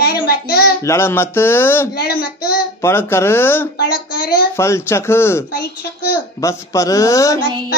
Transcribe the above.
लड़ मत, पढ़ कर फल चख, बस पर।